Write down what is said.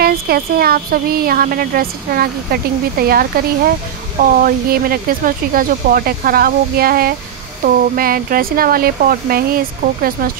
Friends, कैसे हैं आप सभी। यहाँ मैंने ड्रेसिना की कटिंग भी तैयार करी है और ये मेरा क्रिसमस ट्री का जो पॉट है ख़राब हो गया है, तो मैं ड्रेसिना वाले पॉट में ही इसको क्रिसमस।